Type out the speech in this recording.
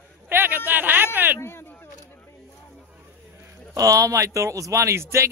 How could that happen? Oh, mate thought it was one. He's digging.